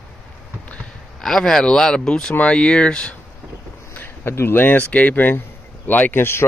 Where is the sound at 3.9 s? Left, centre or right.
Left.